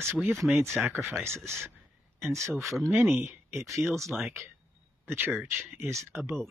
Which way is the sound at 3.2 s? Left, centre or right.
Right.